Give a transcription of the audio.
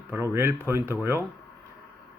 바로 웰포인트고요.